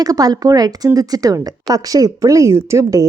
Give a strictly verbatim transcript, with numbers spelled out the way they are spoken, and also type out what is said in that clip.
ഒക്കെ പലപ്പോഴായിട്ട് ചിന്തിച്ചിട്ടുമുണ്ട്. പക്ഷേ ഇപ്പോഴുള്ള യൂട്യൂബ്.